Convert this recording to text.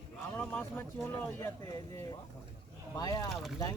আমরা মাছ মারছি হলো ইয়াতে যে বায়া।